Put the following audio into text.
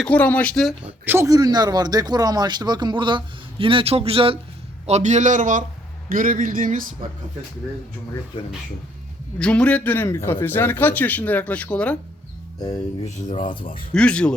Dekor amaçlı çok ürünler var. Dekor amaçlı. Bakın burada yine çok güzel abiyeler var. Görebildiğimiz. Bak kafes bile Cumhuriyet dönemi şu. Cumhuriyet dönemi bir kafes. Yani kaç yaşında yaklaşık olarak? 100 yıl rahat var. 100 yılı.